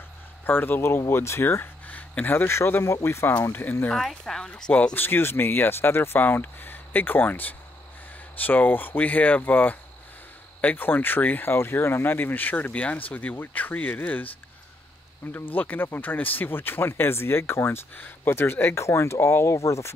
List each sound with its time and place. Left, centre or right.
0.5 s speech: left
1.9 s a sound: left
2.3 s speech: left
3.9 s speech: centre
4.9 s speech: left
15.3 s speech: left